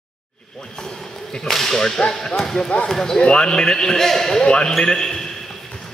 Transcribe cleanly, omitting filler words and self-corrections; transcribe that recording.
Points in one quarter. 1 minute. 1 minute.